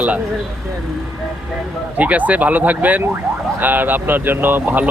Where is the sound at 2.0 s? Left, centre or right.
Right.